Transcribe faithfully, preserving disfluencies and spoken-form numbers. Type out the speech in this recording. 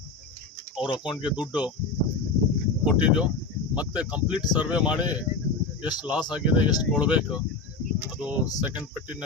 ಅವ್ರ ಅಕೌಂಟ್ಗೆ ದುಡ್ಡು ಕೊಟ್ಟಿದ್ದೆವು. ಮತ್ತು ಕಂಪ್ಲೀಟ್ ಸರ್ವೆ ಮಾಡಿ ಎಷ್ಟು ಲಾಸ್ ಆಗಿದೆ, ಎಷ್ಟು ಕೊಡಬೇಕು, ಅದು ಸೆಕೆಂಡ್ ಪಟ್ಟಿನ.